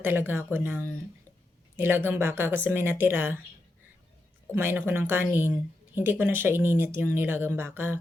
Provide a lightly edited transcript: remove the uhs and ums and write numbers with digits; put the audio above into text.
Talaga ako ng nilagang baka kasi may natira. Kumain ako ng kanin. Hindi ko na siya ininit yung nilagang baka.